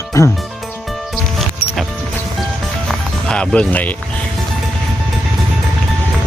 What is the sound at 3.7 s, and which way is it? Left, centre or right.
Speech, left.